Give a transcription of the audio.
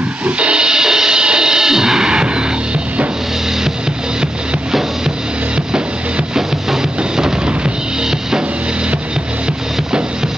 (no speech)